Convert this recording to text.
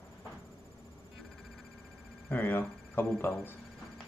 There we go. A couple bells.